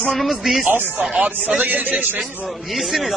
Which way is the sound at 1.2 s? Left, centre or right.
Right.